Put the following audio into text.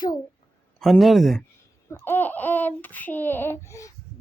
Ha nerede? E, P.